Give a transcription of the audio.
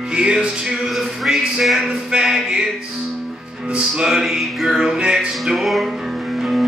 Here's to the freaks and the faggots, the slutty girl next door.